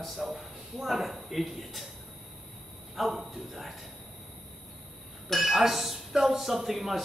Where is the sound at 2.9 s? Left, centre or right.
Centre.